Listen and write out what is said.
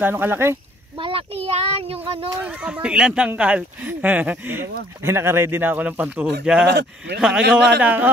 Gaano kalaki? Malaki yan, yung ano, yung kamay. Ilan tangkal? Ay, naka-ready na ako ng pantuhog dyan. Nakagawa na ako.